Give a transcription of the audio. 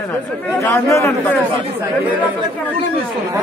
Κανέναν δεν θα ακουμπάς.